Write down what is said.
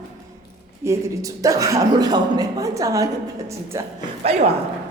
얘들이 춥다고 안 올라오네. 환장하겠다 진짜. 빨리 와.